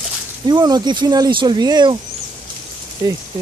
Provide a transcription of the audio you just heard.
Y bueno, aquí finalizo el video.